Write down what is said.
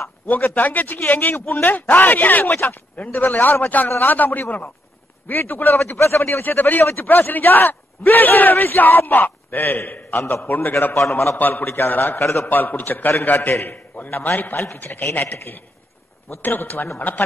உங்க தங்கச்சிக்கு எங்கெங்க புண்ணு? இல்லைங்க மச்சான். ரெண்டு பேர்ல யார் மச்சாங்கிறத நான் தான் முடிவு பண்ணணும். வீட்டுக்குள்ள வச்சு பேச வேண்டிய விஷயத்தை வெளியே வச்சு பேசுறீங்க. வீட்டுல வீசி ஆமா. டேய், அந்த பொண்ணு கிடப்பான்னு மனப்பால் குடிக்காதடா, கழுதப்பால் குடிச்ச கருங்காட்டேரி. உன்ன மாதிரி பால் பிச்சுற கை நாட்டுக்கு முத்திர குத்துவான்னு மனப்பால்.